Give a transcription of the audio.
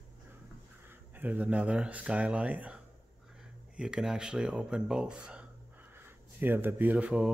Here's another skylight. You can actually open both. You have the beautiful